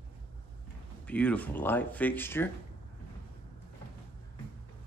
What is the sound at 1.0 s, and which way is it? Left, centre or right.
Speech, centre.